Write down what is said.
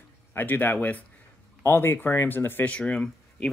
I do that with all the aquariums in the fish room.